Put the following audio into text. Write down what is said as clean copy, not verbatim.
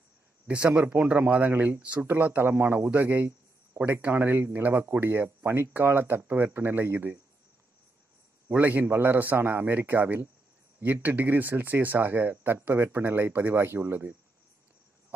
December போன்ற மாதங்களில் சுற்றுலா தலமான உதகை, கொடைக்கானலில் நிலவக்கூடிய பனிக்கால தட்பவெப்பநிலை இது. உலகின் வல்லரசான அமெரிக்காவில் 8 டிகிரி செல்சியஸாக தட்பவெப்பநிலை பதிவாகியுள்ளது.